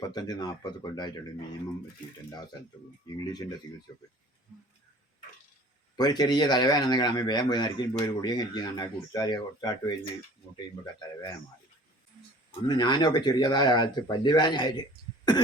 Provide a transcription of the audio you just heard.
35-40 കൊല്ലമായിട്ടുണ്ട് minimum എത്തിയിട്ട് എല്ലാ സ്ഥലത്തും ഇംഗ്ലീഷിന്റെ ചികിത്സയൊക്കെ. ഇപ്പോൾ ഒരു ചെറിയ തലവേദന എന്തെങ്കിലും അമ്മ വേഗം പോയി നരിക്കിന് പോയി ഗുളിക കഴിക്കുന്ന കുടിച്ചാൽ കുറച്ചാട്ട് കഴിഞ്ഞ് മൂട്ട് കഴിയുമ്പോൾ തലവേദന മാറി. അന്ന് ഞാനൊക്കെ ചെറിയതായ കാലത്ത് പല്ലുവേദനയായിട്ട്.